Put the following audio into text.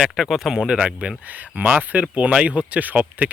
একটা কথা মনে রাখবেন, মাছের পোনাই হচ্ছে সবথেকে।